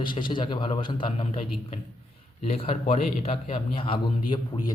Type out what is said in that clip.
শেষে যাকে ভালোবাসেন তার নামটাই লিখবেন। লেখার পরে এটাকে আপনি আগুন দিয়ে পুড়িয়ে।